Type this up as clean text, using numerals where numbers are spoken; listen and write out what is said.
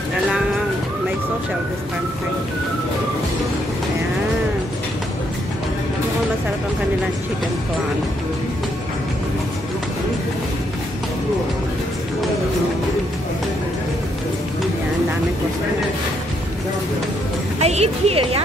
Kailangan may social distancing. Ayan. Mukhang masarap ang kanilang chicken flan. Ayan, dami ko. I eat here, yeah?